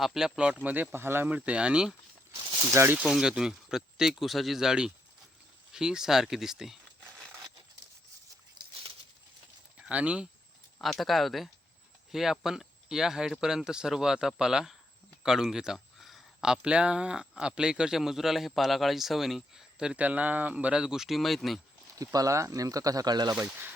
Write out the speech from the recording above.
आपल्या प्लॉटमध्ये पाहायला मिळते. आणि जाडी पाहून घ्या तुम्ही, प्रत्येक ऊसाची जाडी ही सारखी दिसते. आणि आता काय होते, हे आपण या हाईटपर्यंत सर्व आता पाला काढून घेत आहोत. आपल्या इकडच्या मजुराला हे पाला काढायची सवय नाही, तरी त्यांना बऱ्याच गोष्टी माहीत नाही की पाला नेमका कसा काढलेला पाहिजे.